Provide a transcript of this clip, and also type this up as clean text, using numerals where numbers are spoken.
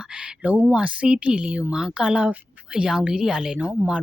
လုံးဝဆေးပြေလေးကိုမှကာလာအရောင်လေးတွေကလည်းနော်မ။